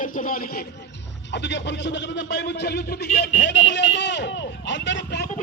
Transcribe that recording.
అందుకే పరిశుద్ధ గ్రంథం బైబిల్ సెలవిస్తుంది, ఏ భేదము లేదు, అందరూ పాపము.